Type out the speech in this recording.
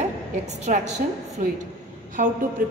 Extraction fluid. How to prepare?